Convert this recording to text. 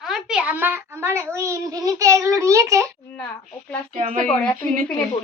আমার ওই ইনফিনিতে এগুলো নিয়েছে। না, ও ক্লাস 6-এ পড়ে, আর তুই ইনফিনিতে।